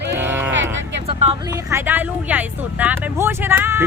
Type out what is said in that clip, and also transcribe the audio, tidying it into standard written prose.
แข่งกันเก็บสตรอเบอรี่ใครได้ลูกใหญ่สุดนะ เป็นผู้ชนะ